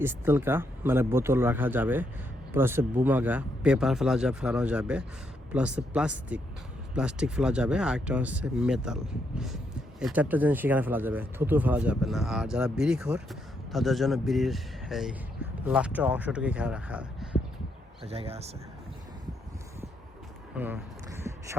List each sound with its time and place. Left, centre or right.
0.0 s speech: centre
10.0 s speech: centre
18.0 s speech: right
20.6 s a sound: centre